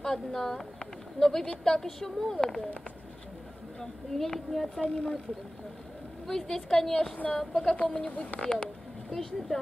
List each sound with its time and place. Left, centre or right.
0.0 s speech: centre
3.8 s a woman's voice: centre
4.8 s speech: left
6.2 s speech: centre
8.0 s speech: left
9.1 s a woman's voice: centre